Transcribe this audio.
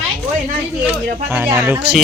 โอ้ย น่ากินอยู่แล้ว นะ ລູກຊິ